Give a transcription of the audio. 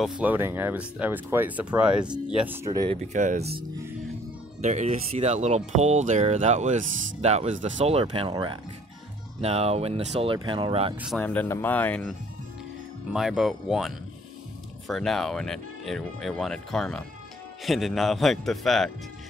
Floating. I was quite surprised yesterday because there, you see that little pole there, that was the solar panel rack. Now when the solar panel rack slammed into mine, my boat won for now, and it wanted karma. It did not like the fact.